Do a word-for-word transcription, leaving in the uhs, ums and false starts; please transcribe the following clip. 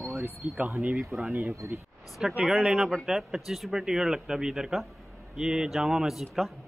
और इसकी कहानी भी पुरानी है पूरी। इसका टिकट लेना पड़ता है, पच्चीस रुपये टिकट लगता है अभी इधर का, ये जामा मस्जिद का।